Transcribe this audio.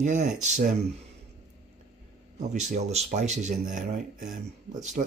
Yeah, it's obviously all the spices in there, right? Let's